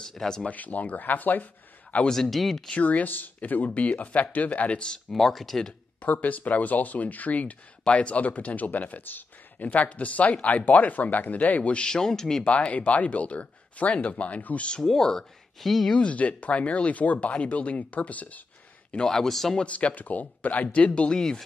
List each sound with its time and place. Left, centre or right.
0.0 s speech: centre
0.5 s a man's voice: left
2.0 s speech: centre
2.7 s speech: left
4.9 s speech: centre
6.0 s speech: left
11.9 s speech: centre
12.4 s speech: left
14.8 s speech: centre
15.9 s speech: left
19.0 s speech: centre
19.5 s speech: left
21.2 s speech: centre